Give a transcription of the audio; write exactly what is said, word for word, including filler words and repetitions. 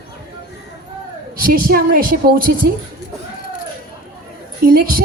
শেষে আমরা এসে পৌঁছেছি ইলেকশন।